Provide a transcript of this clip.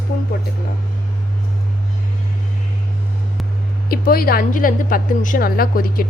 Spoon போட்டுக்கலாம். இப்போ இது 5லேருந்து 10 நிமிஷம் நல்லா கொதிக்கட்டும்.